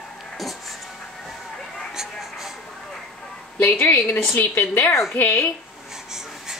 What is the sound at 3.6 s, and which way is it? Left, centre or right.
A woman's voice, left.